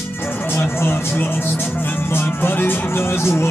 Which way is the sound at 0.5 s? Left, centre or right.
Left.